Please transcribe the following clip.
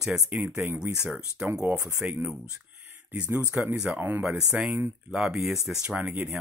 Test anything, research. Don't go off of fake news. These news companies are owned by the same lobbyists that's trying to get him.